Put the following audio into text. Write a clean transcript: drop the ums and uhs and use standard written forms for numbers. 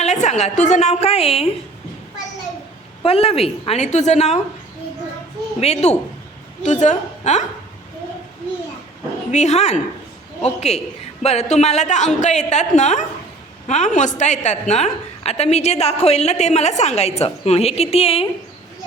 मला सांगा, तुझं नाव काय आहे? पल्लवी. आणि तुझं नाव? वेदू. तुझं? हां, विहान. ओके. बरं, तुम्हाला आता अंक येतात ना? हां, मोजता येतात ना? आता मी जे दाखवेल ना ते मला सांगायचं. हे किती आहे?